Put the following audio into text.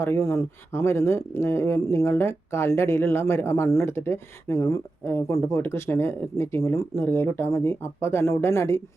പറയൂ എന്നാണ്. ആ മരുന്ന് നിങ്ങളുടെ കാലിന്റെ അടിയിലുള്ള മണ്ണെടുത്തിട്ട് നിങ്ങൾ കൊണ്ടുപോയിട്ട് കൃഷ്ണന് നെറ്റിമേലും നെറുകയിലും ഇട്ടാൽ മതി. അപ്പം തന്നെ ഉടനടി.